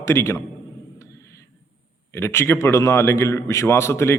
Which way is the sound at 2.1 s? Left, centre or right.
Left.